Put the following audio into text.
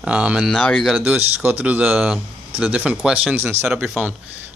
And now you got to do is just go through the different questions and set up your phone.